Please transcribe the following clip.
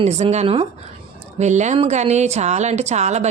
నిజంగాను వెళ్ళాము కానీ చాలా అంటే చాలా.